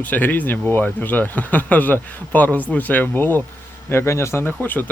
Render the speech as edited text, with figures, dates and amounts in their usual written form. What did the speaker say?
Случаї різні бувають, вже пару случаїв було. Я, звісно, не хочу.